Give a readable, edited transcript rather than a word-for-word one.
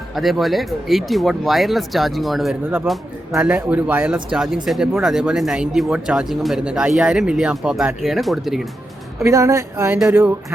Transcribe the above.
അതേപോലെ 80 what wireless ചാർജിങ്ങുമാണ് വരുന്നത്. അപ്പം നല്ല ഒരു വയർലെസ് ചാർജിങ് സെറ്റപ്പുണ്ട്. അതേപോലെ 90 വാട്ട് ചാർജിങ്ങും വരുന്നുണ്ട്. 5000 മില്ലി ആമ്പ് ബാറ്ററിയാണ് കൊടുത്തിരിക്കുന്നത്. അപ്പോൾ ഇതാണ് അതിന്റെ ഒരു.